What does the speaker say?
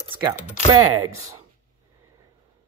It's got bags.